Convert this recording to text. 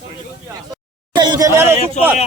ઈ છે લેલો સુપર.